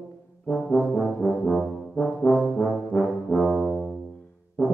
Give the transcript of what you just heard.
(no speech)